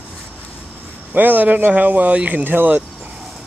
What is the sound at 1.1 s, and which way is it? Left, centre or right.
Speech, right.